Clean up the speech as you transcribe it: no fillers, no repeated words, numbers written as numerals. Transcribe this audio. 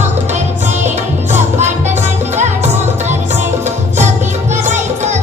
करतय, लबाड लांडगं ढोंग करतय, लगीन करायचं.